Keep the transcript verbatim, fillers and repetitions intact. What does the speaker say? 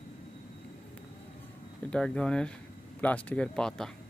এটা এক ধরনের প্লাস্টিকের পাতা।